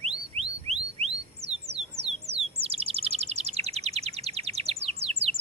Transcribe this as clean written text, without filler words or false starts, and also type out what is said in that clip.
(no speech)